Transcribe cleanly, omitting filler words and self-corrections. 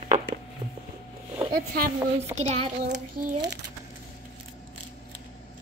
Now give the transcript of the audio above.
Let's have a little skedaddle over here.